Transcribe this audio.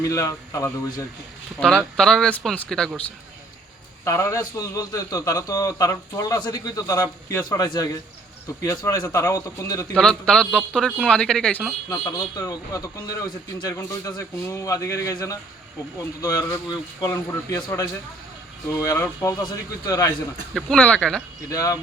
মিলা তালা দেওয়া হয়েছে আর কি। তো তারা রেসপন্স কিটা করছে? তারা রেসপন্স বলতে তো তারা ফল্ট আছে দেখি তো তারা পিএস পাঠাইছে আগে। তো পিএস পাঠাইছে, তারা অতক্ষণ ধরে তারা দপ্তরের কোনো আধিকারিক আইছে না? না, তারা দপ্তর এতক্ষণ ধরে হয়েছে 3-4 ঘন্টা হইতাছে, কোনো আধিকারিক আইছে না। অন্তত এরা কল্যাণপুরের পিএস পাঠাইছে, তো এরা ফল্ট আছে দেখি তো এরা আইছে না। যে কোন এলাকায় না? এটা।